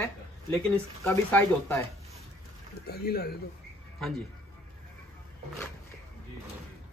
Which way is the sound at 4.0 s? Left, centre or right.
Centre.